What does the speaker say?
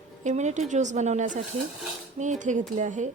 Immunity juice बनवण्यासाठी मी इथे घेतले आहे.